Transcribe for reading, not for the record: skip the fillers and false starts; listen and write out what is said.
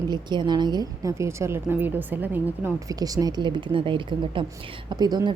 Click ചെയ്യുകയാണെങ്കിൽ ഞാൻ ഫ്യൂച്ചറിലിടുന്ന വീഡിയോസെല്ലാം നിങ്ങൾക്ക് നോട്ടിഫിക്കേഷനായിട്ട് ലഭിക്കുന്നതായിരിക്കും കേട്ടോ. അപ്പോൾ ഇതൊന്ന്.